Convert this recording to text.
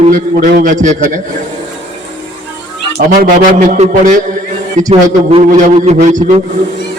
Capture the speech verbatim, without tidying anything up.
উল্লেখ করেও গেছে এখানে। আমার বাবার মৃত্যুর পরে কিছু হয়তো ভুল বোঝাবুঝি হয়েছিল।